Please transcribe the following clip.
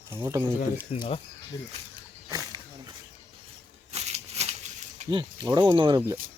അങ്ങോട്ടൊന്നും നിൽക്കില്ല. അവിടെ ഒന്നും അങ്ങനെ ഇല്ല.